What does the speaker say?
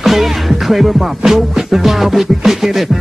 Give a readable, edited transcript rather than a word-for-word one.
Coke, claiming my throat, the rhyme will be kicking it.